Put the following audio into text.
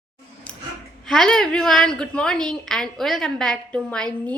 Hello everyone, good morning and welcome back to my new.